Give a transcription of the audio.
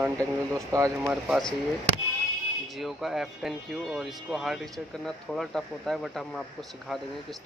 Technology. दोस्तों आज हमारे पास है ये जियो का F10Q और इसको हार्ड रीसेट करना थोड़ा टफ होता है, बट हम आपको सिखा देंगे किस।